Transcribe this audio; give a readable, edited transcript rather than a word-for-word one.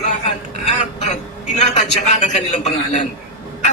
At tinatadyakan ang kanilang pangalan.